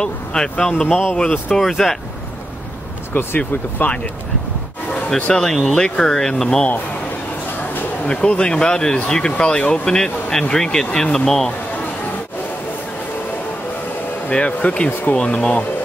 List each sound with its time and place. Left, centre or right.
0.0 s speech: centre
1.6 s speech: centre
3.3 s speech: left
5.3 s speech: centre
5.8 s speech: centre
8.0 s speech: left
14.3 s speech: left
14.9 s speech: left
15.1 s speech: left